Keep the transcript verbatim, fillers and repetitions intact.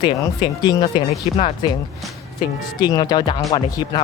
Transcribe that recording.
เสียงเสียงจริงกับเสียงในคลิปนะเสียงเสียงจริงจะดังกว่าในคลิปนะครับ